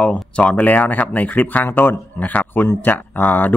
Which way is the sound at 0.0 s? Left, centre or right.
Centre.